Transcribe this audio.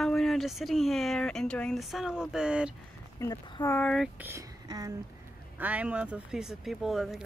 We're now just sitting here enjoying the sun a little bit in the park, and I'm one of those piece of people that